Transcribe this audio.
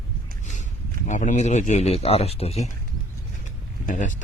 આપણે મિત્રો જોઈ લઈએ, આ રસ્તો છે. રસ્તા.